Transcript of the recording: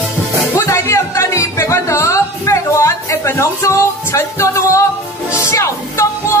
舞台顶担任白关德、白团的粉红猪陈多多、邵东波。